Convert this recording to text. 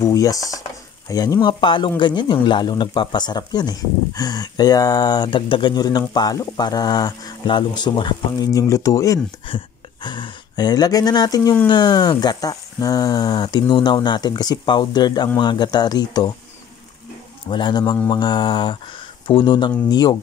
Sibuyas. Ayan, yung mga palong ganyan, yung lalong nagpapasarap yan eh. Kaya dagdagan nyo rin ng palo para lalong sumarap ang inyong lutuin. Ayan, ilagay na natin yung gata na tinunaw natin kasi powdered ang mga gata rito. Wala namang mga puno ng niyog.